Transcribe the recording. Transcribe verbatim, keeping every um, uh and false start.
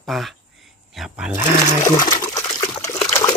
Apa? Ini apa lagi?